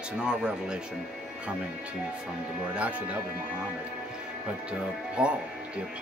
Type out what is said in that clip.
It's an all revelation coming to you from the Lord. Actually, that was Muhammad. But Paul, the